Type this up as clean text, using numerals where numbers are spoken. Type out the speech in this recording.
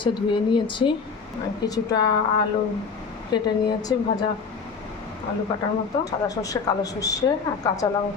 ধুয়ে নিয়েছি, আর কিছুটা আলু কেটে নিয়েছি ভাজা আলু কাটার মতো। সাদা সর্ষে, কালো সর্ষে আর কাঁচা লঙ্কা।